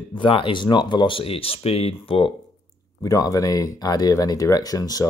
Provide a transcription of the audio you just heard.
That is not velocity, it's speed, but we don't have any idea of any direction, so.